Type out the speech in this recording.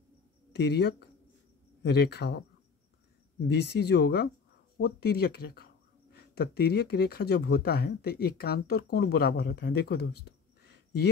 तिर्यक रेखा होगा। BC जो होगा वो तिर्यक रेखा होगा। तो तिर्यक रेखा जब होता है तो एकांतर कोण बराबर होता है। देखो दोस्तों, ये।